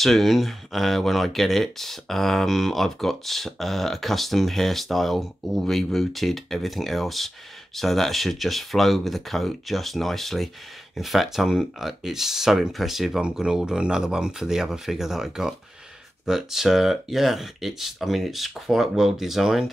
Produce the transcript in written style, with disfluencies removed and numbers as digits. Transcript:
Soon, when I get it, I've got a custom hairstyle, all rerouted, everything else. So that should just flow with the coat just nicely. In fact, it's so impressive, I'm going to order another one for the other figure that I got. But yeah, it's, I mean, it's quite well designed.